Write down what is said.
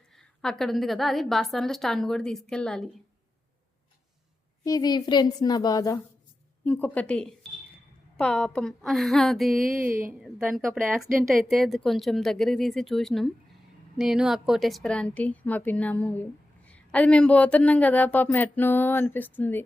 అక్కడ ఉంది కదా, అది బాసన్ల స్టాండ్ కూడా తీసుకెళ్ళాలి. ఇది ఫ్రెండ్స్ నా బాధ. ఇంకొకటి పాపం అది దానికి అప్పుడు యాక్సిడెంట్ అయితే అది కొంచెం దగ్గరికి తీసి చూసినాం నేను, ఆ కోటేశ్వర ఆంటీ, మా పిన్నాము. అది మేము పోతున్నాం కదా పాపం ఎట్నో అనిపిస్తుంది.